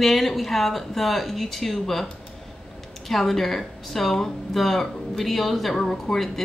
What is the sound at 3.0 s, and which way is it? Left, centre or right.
Speech, centre.